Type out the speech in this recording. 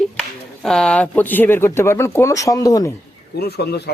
25-এ বের করতে পারবেন, কোনো সন্দেহ নেই। কোনো সন্দেহ।